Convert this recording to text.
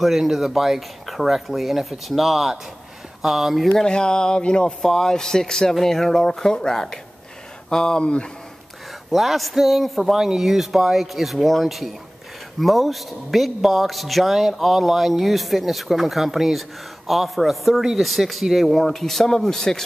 Put into the bike correctly, and if it's not, you're gonna have, you know, a $500, $600, $700, $800 coat rack. Last thing for buying a used bike is warranty. Most big box, giant online used fitness equipment companies offer a 30 to 60 day warranty, some of them 6